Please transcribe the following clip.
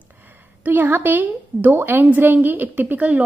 तो यहाँ पे दो एंड्स रहेंगे, एक टिपिकल।